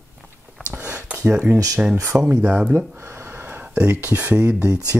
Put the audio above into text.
qui a une chaîne formidable et qui fait des